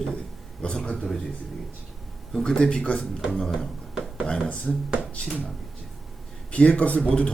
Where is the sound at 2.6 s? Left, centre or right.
Left.